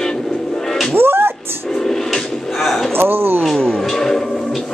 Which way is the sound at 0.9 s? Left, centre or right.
Right.